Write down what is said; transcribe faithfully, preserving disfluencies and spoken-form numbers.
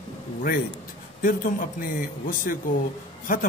Wrath. फिर तुम अपने गुस्से को ख़त्म।